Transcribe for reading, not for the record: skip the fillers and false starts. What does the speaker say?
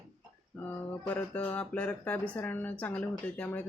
परत आपलं रक्ताभिसरण चांगलं होतं, त्यामुळे.